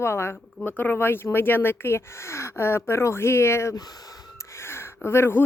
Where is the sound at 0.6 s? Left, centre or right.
Left.